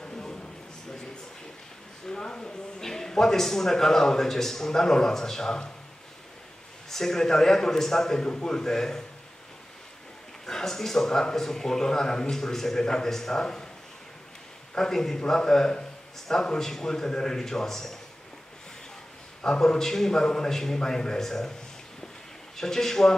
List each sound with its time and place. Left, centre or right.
0.0 s a sound: centre
2.0 s a sound: centre
2.8 s speech: centre
6.9 s speech: centre
10.4 s speech: centre
14.8 s speech: centre
19.4 s speech: centre
22.6 s speech: centre